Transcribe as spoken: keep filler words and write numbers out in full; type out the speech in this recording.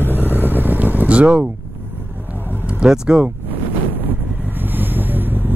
Zo. Let's go.